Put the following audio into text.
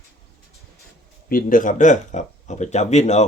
วินเด้อครับเด้อครับเอาไปจับวินเอา